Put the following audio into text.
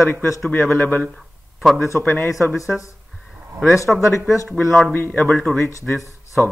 Request to be available for this OpenAI services. Rest of the request will not be able to reach this service.